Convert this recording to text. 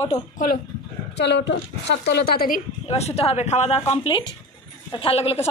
ওঠো, খোলো, চলো ওঠো, সব তোলো তাড়াতাড়ি, এবার শুতে হবে। খাওয়া দাওয়া কমপ্লিট, খেলনাগুলোকে।